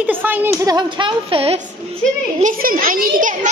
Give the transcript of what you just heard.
To sign into the hotel first. Listen, I need to get.